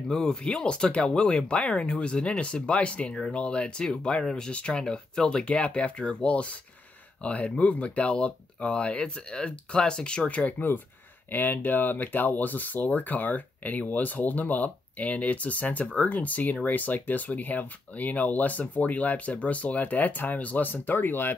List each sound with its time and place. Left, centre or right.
0.1 s speech: centre
4.5 s speech: left
10.4 s speech: left